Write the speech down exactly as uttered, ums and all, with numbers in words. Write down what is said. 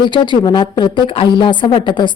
च्या जीवनात प्रत्येक आईला असं वाटत असतं.